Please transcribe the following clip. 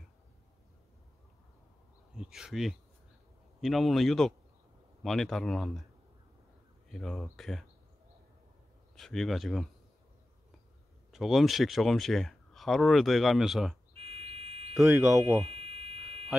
이 추위, 이 나무는 유독 많이 달아놨네. 이렇게 추위가 지금 조금씩 조금씩 하루를 더해가면서 더위가 오고.